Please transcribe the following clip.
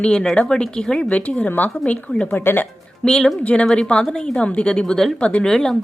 நடவடிக்கைகள் வெற்றிகரமாக மேற்கொள்ளப்பட்டன. மேலும் ஜனவரி 15ஆம் தேதி முதல் 17ஆம்.